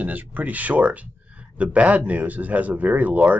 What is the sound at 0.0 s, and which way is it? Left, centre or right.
Speech, right.